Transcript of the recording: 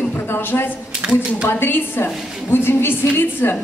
Продолжать, будем бодриться, будем веселиться.